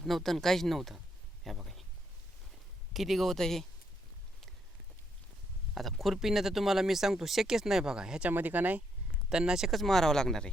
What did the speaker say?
नव्हतं आणि काहीच नव्हतं. ह्या बघा, हे किती गवत आहे हे. आता खुरपीनं तर तुम्हाला मी सांगतो शक्यच नाही बघा. ह्याच्यामध्ये का नाही तणनाशकच मारावं लागणार आहे.